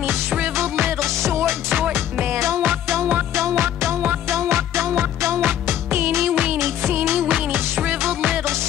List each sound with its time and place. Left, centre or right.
0.6 s music: right
2.2 s music: right
6.6 s music: right